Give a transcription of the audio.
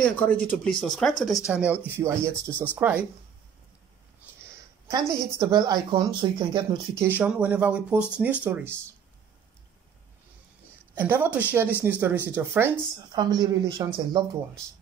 Encourage you to please subscribe to this channel if you are yet to subscribe. Kindly hit the bell icon so you can get notification whenever we post new stories. Endeavor to share these new stories with your friends, family, relations, and loved ones.